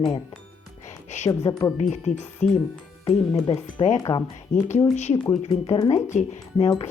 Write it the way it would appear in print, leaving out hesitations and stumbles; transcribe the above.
Щоб запобігти всім тим небезпекам, які очікують в інтернеті, необхідно.